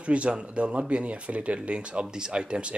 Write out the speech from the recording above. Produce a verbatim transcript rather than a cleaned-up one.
Reason, there will not be any affiliated links of these items.